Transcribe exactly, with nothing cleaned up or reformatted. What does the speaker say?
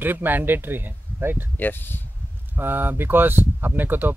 Drip mandatory है, right? Yes. Because अपने को तो।